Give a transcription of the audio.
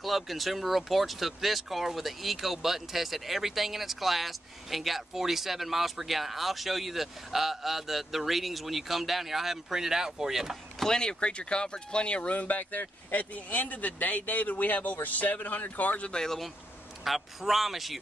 Club Consumer Reports took this car with the Eco button, tested everything in its class, and got 47 miles per gallon. I'll show you the readings when you come down here. I have them printed out for you. Plenty of creature comforts, plenty of room back there. At the end of the day, David, we have over 700 cars available. I promise you,